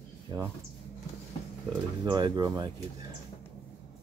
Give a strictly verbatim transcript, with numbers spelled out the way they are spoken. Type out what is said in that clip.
You know. So this is how I grow my kids.